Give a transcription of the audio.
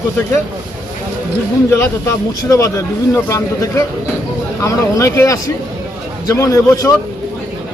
থেকে বীরভূম জেলা তথা মুর্শিদাবাদের বিভিন্ন প্রান্ত থেকে আমরা অনেকেই আসি। যেমন এবছর।